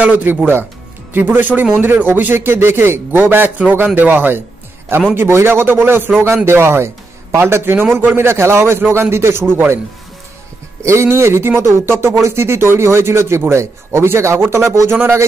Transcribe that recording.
গেল ত্রিপুরা। ত্রিপুরেশ্বরী মন্দিরের অভিষেককে দেখে go back slogan দেওয়া হয়, এমনকি বহিরাগত বলেও স্লোগান দেওয়া হয়। পাল্টা তৃণমূল কর্মীরা খেলা হবে স্লোগান দিতে শুরু করেন। এই নিয়ে রীতিমতো উত্তপ্ত পরিস্থিতি তৈরি হয়েছিল ত্রিপুরায়। অভিষেক আগরতলায় পৌঁছানোর আগে।